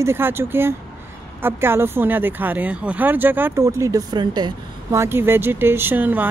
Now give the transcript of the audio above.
दिखा चुके हैं, अब कैलिफोर्निया दिखा रहे हैं और हर जगह टोटली डिफरेंट है। वहाँ की वेजिटेशन, वहाँ।